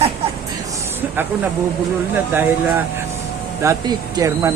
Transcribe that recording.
Ako nabubulol na dahil dati chairman.